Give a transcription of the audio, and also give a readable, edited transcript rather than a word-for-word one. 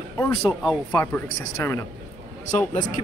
Also our fiber access terminal. So let's keep